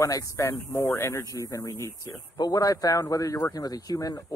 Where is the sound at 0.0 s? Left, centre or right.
Left.